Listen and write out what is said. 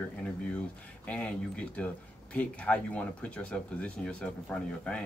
Interviews, and you get to pick how you want to put yourself, position yourself in front of your fans.